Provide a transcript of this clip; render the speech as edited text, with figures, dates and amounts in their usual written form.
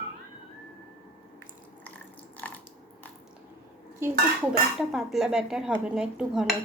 কিন্তু খুব একটা পাতলা ব্যাটার হবে না, একটু ঘন।